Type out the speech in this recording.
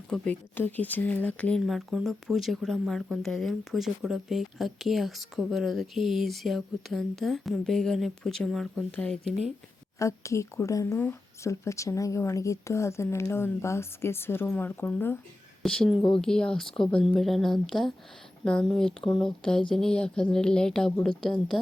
ಮಾಡ್ಕೋಬೇಕು. ಕಿಚನ್ ಎಲ್ಲ ಕ್ಲೀನ್ ಮಾಡಿಕೊಂಡು ಪೂಜೆ ಕೂಡ ಮಾಡ್ಕೊತಾ ಇದ್ದೀನಿ. ಪೂಜೆ ಕೂಡ ಬೇಗ ಅಕ್ಕಿ ಹಾಕ್ಸ್ಕೊಬರೋದಕ್ಕೆ ಈಸಿ ಆಗುತ್ತೆ ಅಂತ ಬೇಗನೆ ಪೂಜೆ ಮಾಡ್ಕೊತಾ ಇದ್ದೀನಿ. ಅಕ್ಕಿ ಕೂಡ ಸ್ವಲ್ಪ ಚೆನ್ನಾಗಿ ಒಣಗಿತ್ತು. ಅದನ್ನೆಲ್ಲ ಒಂದು ಬಾಕ್ಸ್ಗೆ ಸರ್ವ್ ಮಾಡಿಕೊಂಡು ಮಿಷಿನ್ಗೆ ಹೋಗಿ ಹಾಕ್ಸ್ಕೊ ಬಂದ್ಬಿಡೋಣ ಅಂತ ನಾನು ಎತ್ಕೊಂಡು ಹೋಗ್ತಾ ಇದ್ದೀನಿ, ಯಾಕಂದರೆ ಲೇಟ್ ಆಗಿಬಿಡುತ್ತೆ ಅಂತ.